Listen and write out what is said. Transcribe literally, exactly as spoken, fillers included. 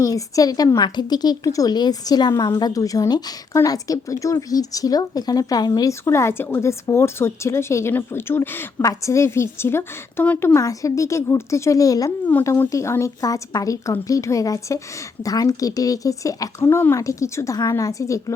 এসছি আর এটা মাঠের দিকে একটু চলে এসেছিলাম আমরা দুজনে, কারণ আজকে প্রচুর ভিড় ছিল। এখানে প্রাইমারি স্কুল আছে, ওদের স্পোর্টস হচ্ছিলো, সেই জন্য প্রচুর বাচ্চাদের ভিড় ছিল। তো আমরা একটু মাঠের দিকে ঘুরতে চলে এলাম। মোটামুটি অনেক কাজ বাড়ির কমপ্লিট হয়ে গেছে, ধান কেটে রেখেছে, এখনও মাঠে কিছু ধান আছে যেগুলো।